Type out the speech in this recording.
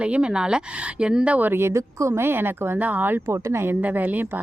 என்னால் எந்த ஒரு எதுக்குமே எனக்கு வந்து ஆள் போட்டு நான் எந்த வேலையும்.